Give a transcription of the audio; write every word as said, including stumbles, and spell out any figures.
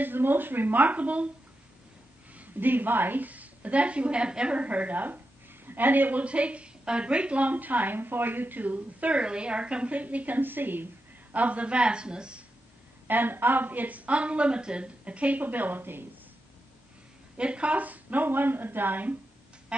The most remarkable device that you have ever heard of, and it will take a great long time for you to thoroughly or completely conceive of the vastness and of its unlimited capabilities. It costs no one a dime.